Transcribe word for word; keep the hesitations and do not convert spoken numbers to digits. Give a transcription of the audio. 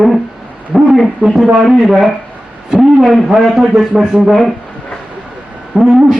Bugün itibariyle fiilen hayata geçmesinden duymuş.